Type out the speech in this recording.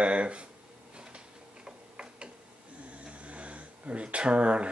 There's a turn.